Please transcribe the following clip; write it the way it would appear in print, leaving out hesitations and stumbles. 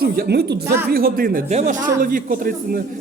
Ми тут вже 2 години. Де ваш чоловік, котрий це не.